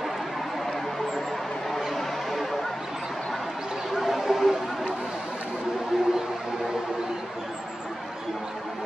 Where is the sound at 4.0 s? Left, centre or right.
Centre.